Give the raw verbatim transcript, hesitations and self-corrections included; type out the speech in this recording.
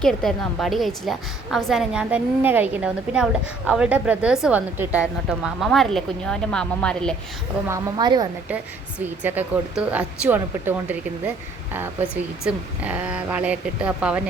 എടുത്തായിരുന്നു, അമ്പാടി കഴിച്ചില്ല. അവസാനം ഞാൻ തന്നെ കഴിക്കേണ്ടി വന്നു. പിന്നെ അവളുടെ അവളുടെ ബ്രദേഴ്സ് വന്നിട്ടിട്ടായിരുന്നു കേട്ടോ. മാമമാരല്ലേ, കുഞ്ഞുമാവന്റെ മാമന്മാരല്ലേ. അപ്പോൾ മാമന്മാർ വന്നിട്ട് സ്വീറ്റ്സൊക്കെ കൊടുത്തു. അച്ചുവാണ് ഇപ്പോൾ ഇട്ടുകൊണ്ടിരിക്കുന്നത്. അപ്പോൾ സ്വീറ്റ്സും വളയൊക്കെ ഇട്ട്. അപ്പോൾ അവൻ.